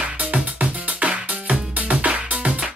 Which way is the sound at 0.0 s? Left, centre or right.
Right.